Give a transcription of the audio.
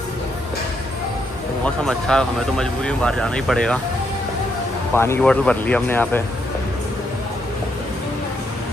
मौसम अच्छा है, हमें तो मजबूरी में बाहर जाना ही पड़ेगा। पानी की बोतल भर ली हमने यहाँ पे।